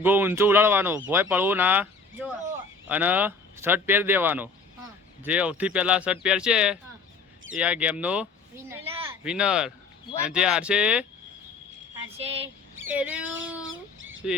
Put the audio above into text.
Go ઊંચો ઉલાળવાનો, ભોય પડવું ના. અને શર્ટ પહેરી દેવાનો. જે સૌથી પહેલા શર્ટ પહેરશે એ આ ગેમનો વિનર અને જે હારશે હારશે.